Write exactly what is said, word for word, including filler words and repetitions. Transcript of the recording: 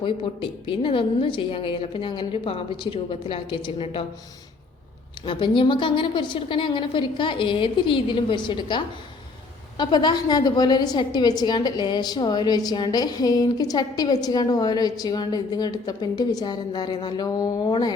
പോയി പൊട്ടി. പിന്നെ അതൊന്നും ചെയ്യാൻ കഴിയില്ല. അപ്പം ഞാൻ അങ്ങനെ ഒരു പാമ്പിച്ചി രൂപത്തിലാക്കി വെച്ചിരിക്കണം കേട്ടോ. അപ്പം ഇനി നമുക്ക് അങ്ങനെ പൊരിച്ചെടുക്കണേ അങ്ങനെ പൊരിക്കാം, ഏത് രീതിയിലും പൊരിച്ചെടുക്കാം. അപ്പോൾ അതാ ഞാൻ അതുപോലെ ഒരു ചട്ടി വെച്ചുകാണ്ട് ലേശം ഓയിൽ വെച്ചുകാണ്ട്, എനിക്ക് ചട്ടി വെച്ചുകാണ്ട് ഓയിൽ വെച്ചുകാണ്ട് ഇതിങ്ങ് എടുത്തപ്പോൾ എന്റെ വിചാരം എന്താ പറയുക, നല്ലോണം.